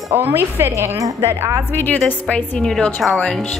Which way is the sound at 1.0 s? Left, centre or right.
Right.